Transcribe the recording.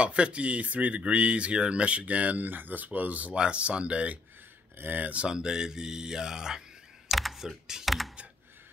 About 53 degrees here in Michigan. This was last Sunday, and Sunday the 13th.